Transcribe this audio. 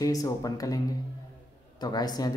इसे ओपन कर लेंगे। तो गाइस यहाँ।